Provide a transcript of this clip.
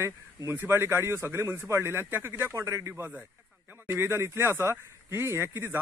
Municipality गाडयो सगळे municipality आनी ताका कित्याक कॉन्ट्रॅक्ट दिवपाक जाय? निवेदन इतलें आसा की हें कितें.